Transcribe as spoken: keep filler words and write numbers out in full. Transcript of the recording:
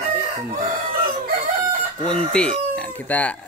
Kunti. Kunti. Nah, kita.